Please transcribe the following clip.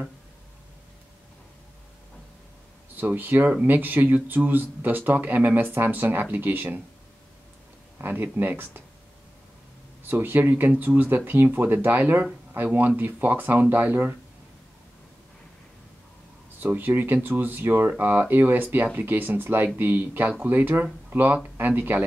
So here make sure you choose the stock MMS Samsung application and hit next. So here you can choose the theme for the dialer. I want the Foxhound dialer. So here you can choose your AOSP applications like the calculator, clock and the calendar.